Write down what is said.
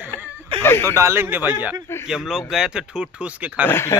हम तो डालेंगे भैया कि हम लोग गए थे ठूस ठूस के खाना खिला।